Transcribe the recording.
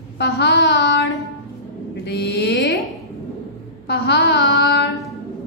पहाड़, रे पहाड़।